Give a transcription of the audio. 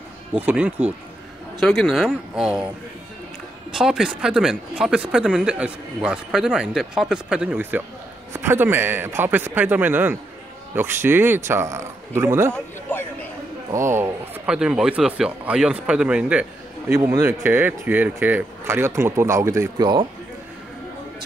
목소리는 good. 자, 여기는 파워펫 스파이더맨, 파워펫 스파이더맨인데, 아니, 뭐야, 스파이더맨 아닌데 파워펫 스파이더맨 여기 있어요. 스파이더맨, 파워펫 스파이더맨은 역시 자, 누르면은 스파이더맨 멋있어졌어요. 아이언 스파이더맨인데 여기 보면은 이렇게 뒤에 이렇게 다리 같은 것도 나오게 돼 있고요.